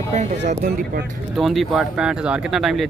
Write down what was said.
65,000 दोंदी पट। दोंदी पार्ट 65,000। कितना टाइम लेती?